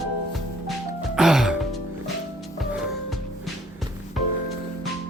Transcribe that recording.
아.